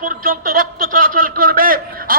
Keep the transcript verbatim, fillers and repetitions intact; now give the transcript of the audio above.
পর্যন্ত রক্ত চলাচল করবে।